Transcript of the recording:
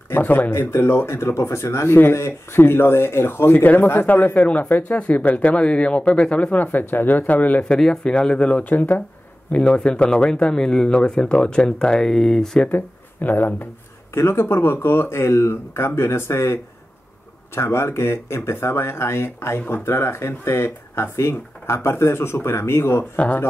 Más o menos. Entre lo profesional y lo de el hobby. Si queremos establecer una fecha, si el tema diríamos, Pepe, establece una fecha, yo establecería finales de los 80, 1990, 1987 en adelante. ¿Qué es lo que provocó el cambio en ese chaval que empezaba a encontrar a gente afín, aparte de sus super amigos, sino